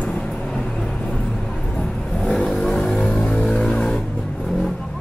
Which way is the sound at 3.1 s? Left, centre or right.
Centre.